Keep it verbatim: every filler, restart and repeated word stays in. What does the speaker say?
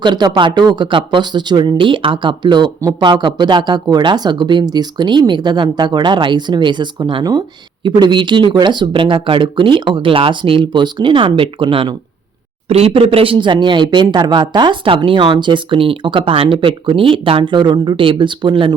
కుక్కర్తో పాటు ఒక కప్పు వస్తుంది చూడండి, ఆ కప్లో ముప్పావు కప్పు దాకా కూడా సగ్గుబియ్యం తీసుకుని మిగతాదంతా కూడా రైస్ను వేసేసుకున్నాను. ఇప్పుడు వీటిని కూడా శుభ్రంగా కడుక్కుని ఒక గ్లాస్ నీళ్ళు పోసుకుని నానబెట్టుకున్నాను. ప్రీ ప్రిపరేషన్స్ అన్నీ అయిపోయిన తర్వాత స్టవ్ని ఆన్ చేసుకుని ఒక ప్యాన్ని పెట్టుకుని దాంట్లో రెండు టేబుల్ స్పూన్ల.